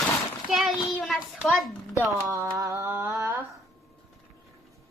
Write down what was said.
Такий у нас хот-дог.